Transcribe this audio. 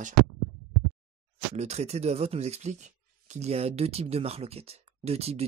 Le traité de Avot nous explique qu'il y a deux types de mahloket, deux types de